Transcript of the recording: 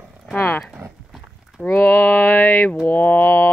Huh. Roy Wall.